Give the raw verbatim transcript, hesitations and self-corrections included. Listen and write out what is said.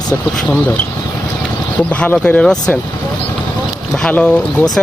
খুব সুন্দর, খুব ভালো করে রচ্ছেন, ভালো গোছে।